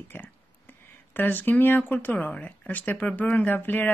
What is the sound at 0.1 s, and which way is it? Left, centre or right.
Speech, left.